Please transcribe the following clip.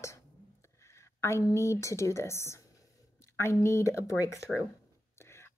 I need to do this. I need a breakthrough.